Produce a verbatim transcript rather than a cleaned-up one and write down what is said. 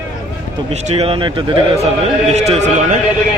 তো বৃষ্টির কারণে একটু দেরি করে ছাড়বে, বৃষ্টি হয়েছিল অনেক।